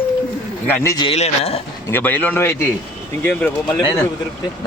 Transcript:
ఇంకా అన్నీ చేయలేనా? ఇంకా బయలు ఉండవేటి? ఇంకేం ప్రభు, మళ్ళీ ఎప్పుడు ప్రభు తిరుపతి?